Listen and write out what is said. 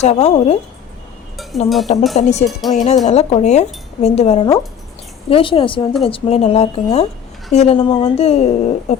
எக்ஸ்ட்ராவாக ஒரு நம்ம டம்ளர் தண்ணி சேர்த்துக்கணும். ஏன்னா அது நல்லா குழைய வெந்து வரணும். ரேஷன் அரிசி வந்து நிஜமாலே நல்லா இருக்குங்க. இதில் நம்ம வந்து.